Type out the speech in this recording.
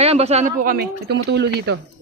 Ayan, basa na po kami. May tumutulo dito.